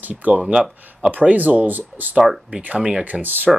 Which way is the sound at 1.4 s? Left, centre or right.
Right.